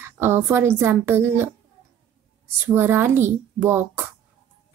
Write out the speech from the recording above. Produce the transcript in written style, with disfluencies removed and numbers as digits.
For example, Swarali walk.